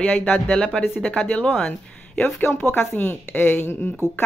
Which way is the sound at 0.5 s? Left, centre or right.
Centre.